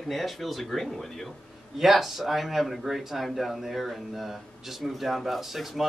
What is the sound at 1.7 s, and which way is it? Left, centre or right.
Speech, centre.